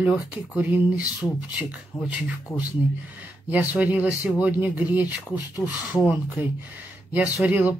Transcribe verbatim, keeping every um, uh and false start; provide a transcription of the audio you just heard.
Легкий куриный супчик, очень вкусный. Я сварила сегодня гречку с тушенкой. Я сварила.